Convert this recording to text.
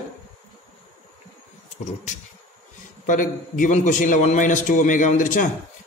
Root. பாரு, given கொஷினில் 1 minus 2 omega வந்துருச்சா?